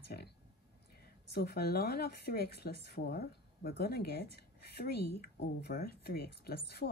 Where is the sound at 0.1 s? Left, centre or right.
Left.